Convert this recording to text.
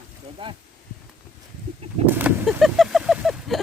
โดดไป